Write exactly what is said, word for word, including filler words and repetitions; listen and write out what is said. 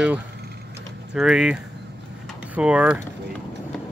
Two, three, four.